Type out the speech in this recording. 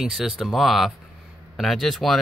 System off, and I just wanted